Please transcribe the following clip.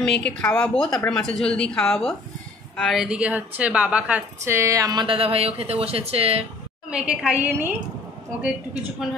মেয়েকে খাওয়াবো, তারপরে মাছের ঝোল দিয়ে খাওয়াবো। আর এদিকে হচ্ছে বাবা খাচ্ছে, আম্মা দাদা ভাইও খেতে বসেছে। মেয়েকে খাইয়ে নিই, ওকে একটু কিছুক্ষণ।